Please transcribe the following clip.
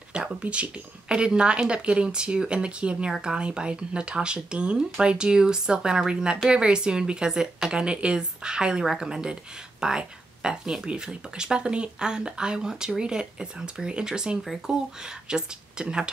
That would be cheating. I did not end up getting to In the Key of Niragani by Natasha Dean, but I do still plan on reading that very, very soon because it, again, it is highly recommended by Bethany at Beautifully Bookish Bethany, and I want to read it. It sounds very interesting, very cool. I just didn't have time.